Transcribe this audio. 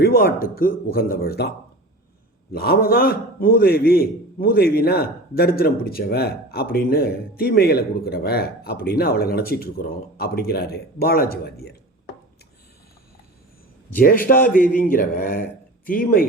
வழிபாட்டுக்கு உகந்தவள் தான். நாம தான் மூதேவி, மூதேவினா தரித்திரம் பிடிச்சவ அப்படின்னு, தீமைகளை கொடுக்குறவ அப்படின்னு அவளை நினச்சிட்டு இருக்கிறோம் அப்படிங்கிறாரு பாலாஜி வாத்தியார். ஜேஷ்டாதேவிங்கிறவ தீமை.